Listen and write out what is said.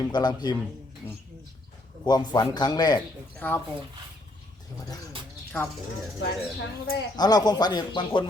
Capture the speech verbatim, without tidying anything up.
มพ์กำลังพิมพ์อืมความฝันครั้งแรก ครับผม ครับ ฝันครั้งแรก เอาเราความฝันอีกบางคน